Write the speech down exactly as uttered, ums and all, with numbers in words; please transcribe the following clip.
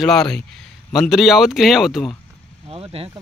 जड़ा रही। मंत्री आवत कि नहीं आवत वहाँ? आवत हैं।